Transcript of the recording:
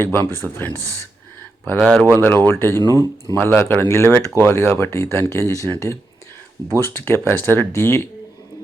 పంపిస్తుంది ఫ్రెండ్స్. 1600 వోల్టేజ్ను మళ్ళీ అక్కడ నిలబెట్టుకోవాలి కాబట్టి దానికి ఏం చేసిందంటే Boost capacitor D.